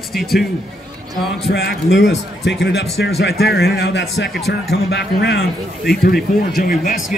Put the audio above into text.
62 on track. Lewis taking it upstairs right there. In and out of that second turn, coming back around. 834, Joey West.